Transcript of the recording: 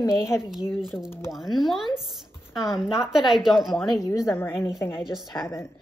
May have used one once. Not that I don't want to use them or anything, I just haven't.